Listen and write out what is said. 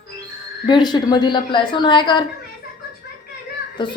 बेडशीटमध्ये लपलाय. सोनू, हाय कर. तर.